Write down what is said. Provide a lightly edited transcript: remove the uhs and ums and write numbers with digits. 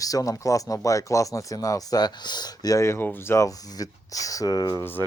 Все нам класно, байк, класна ціна, все. Я його взяв від.